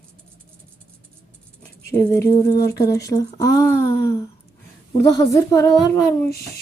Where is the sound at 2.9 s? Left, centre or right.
Centre.